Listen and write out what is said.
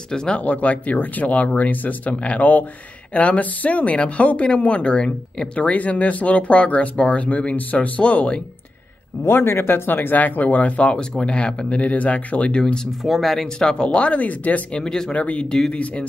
Does not look like the original operating system at all. And I'm assuming, I'm hoping, I'm wondering if the reason this little progress bar is moving so slowly, I'm wondering if that's not exactly what I thought was going to happen, that it is actually doing some formatting stuff. A lot of these disk images, whenever you do these